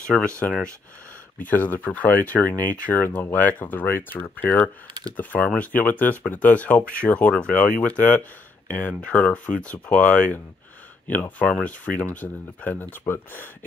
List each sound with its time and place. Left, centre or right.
0.1 s speech: centre
1.5 s speech: left